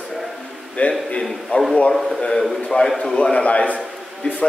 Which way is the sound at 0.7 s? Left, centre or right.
Left.